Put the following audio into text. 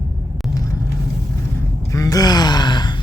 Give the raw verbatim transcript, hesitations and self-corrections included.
Да.